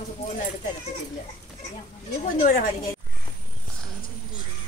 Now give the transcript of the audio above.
പോകുന്ന എടുത്തെടുക്കത്തില്ല. ഈ കുഞ്ഞുവിടെ.